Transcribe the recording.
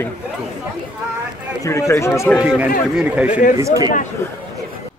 Communication is Talking and communication is king.